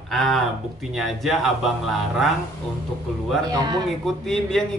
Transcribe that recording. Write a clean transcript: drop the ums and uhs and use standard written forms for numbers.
Ah, buktinya aja abang larang untuk keluar, kamu ngikutin, dia.